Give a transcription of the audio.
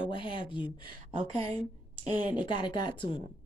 What have you, okay? And it got to him.